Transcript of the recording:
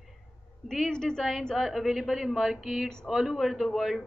These designs are available in markets all over the world.